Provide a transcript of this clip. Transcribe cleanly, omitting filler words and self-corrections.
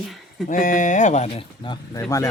แหมบาดเนี่ยเนาะได้มาแล้ว